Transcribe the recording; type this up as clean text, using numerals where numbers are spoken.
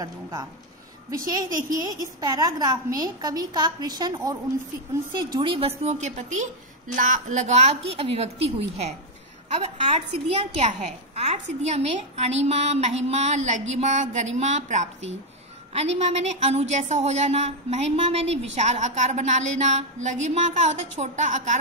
कर दूंगा। विशेष देखिए, इस पैराग्राफ में कवि का कृष्ण और उनसे जुड़ी वस्तुओं के प्रति लगाव की अभिव्यक्ति हुई है। अब आठ सिद्धियां क्या है? आठ सिद्धियां में अणिमा, महिमा, लघिमा, गरिमा, प्राप्ति। अनिमा मैंने अणु जैसा हो जाना, महिमा मैंने विशाल आकार बना लेना, लघिमा का होता है छोटा आकार।